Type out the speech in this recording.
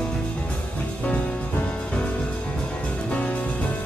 (no speech)